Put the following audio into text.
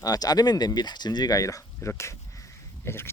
자르면 됩니다. 전지가위로 이렇게.